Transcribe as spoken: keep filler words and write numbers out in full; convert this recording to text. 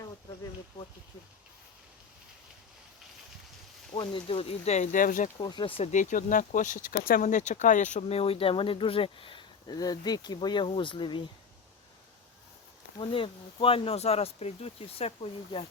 Отравили котиків. Он іде, іде, іде вже, ко- вже сидить одна кошечка. Це вони чекає, щоб ми уйдемо. Вони дуже е, дикі, боягузливі. Вони буквально зараз прийдуть і все поїдять.